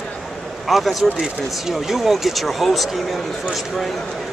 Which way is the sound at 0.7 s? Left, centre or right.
Centre.